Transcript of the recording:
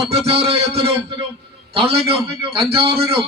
മദ്യചാരായത്തിനും കള്ളിനും കഞ്ചാവിനും.